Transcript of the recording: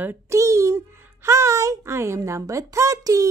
13. Hi, I am number 13.